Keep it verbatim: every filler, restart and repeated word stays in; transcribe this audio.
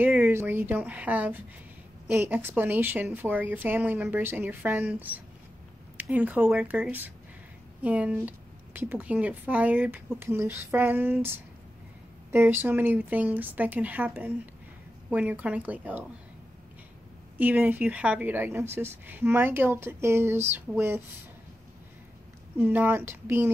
Years where you don't have a explanation for your family members and your friends and coworkers, and people can get fired, people can lose friends. There are so many things that can happen when you're chronically ill, even if you have your diagnosis. My guilt is with not being